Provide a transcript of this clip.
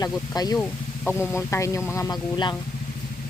Lagot kayo. Pagmumultahin yung mga magulang.